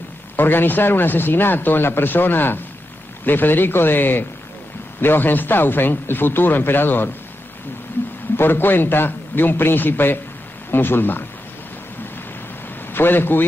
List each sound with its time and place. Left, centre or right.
0.4 s speech: left
8.4 s speech: left
12.9 s a man's voice: left